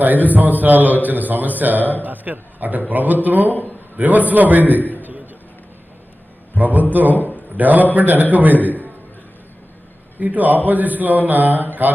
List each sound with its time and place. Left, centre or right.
0.0 s a man's voice: right
4.8 s a man's voice: left
5.0 s a sound: right
6.6 s a man's voice: right
10.2 s a man's voice: right